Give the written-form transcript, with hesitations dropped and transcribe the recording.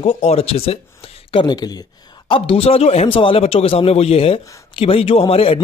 को और अच्छे से करने के लिए। अब दूसरा जो अहम सवाल है बच्चों के सामने वो ये है कि भाई जो हमारे।